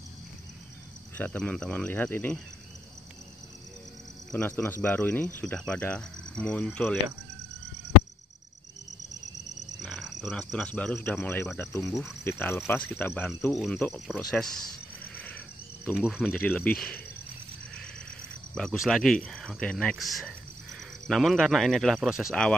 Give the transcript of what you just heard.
Bisa teman-teman lihat ini tunas-tunas baru ini sudah pada muncul ya. Nah, tunas-tunas baru sudah mulai pada tumbuh. Kita lepas, kita bantu untuk proses tumbuh menjadi lebih bagus lagi. Oke, next. Namun karena ini adalah proses awal.